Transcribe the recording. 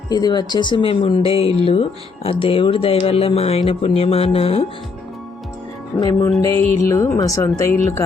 ఇది వచ్చేసి మేము ఉండే ఇల్లు. ఆ దేవుడి దయ వల్ల మా ఆయన పుణ్యమాన మేము ఉండే ఇల్లు మా సొంత ఇల్లు.